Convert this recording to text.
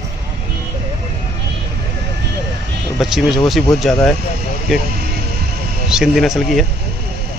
और बच्ची में जोश ही बहुत ज़्यादा है, कि सिंधी नस्ल की है।